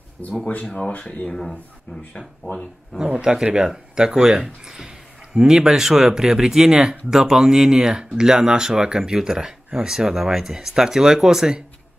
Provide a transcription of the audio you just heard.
Звук очень хороший и, ну все, вроде. Ну вот так, ребят, такое небольшое приобретение, дополнение для нашего компьютера. Ну все, давайте. Ставьте лайкосы.